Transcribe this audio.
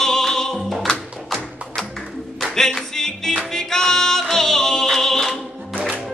Del significado.